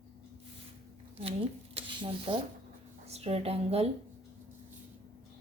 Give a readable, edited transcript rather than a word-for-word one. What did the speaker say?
आणि नंतर straight angle.